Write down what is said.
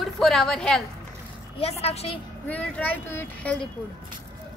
Good for our health. Yes, Sakshi, we will try to eat healthy food.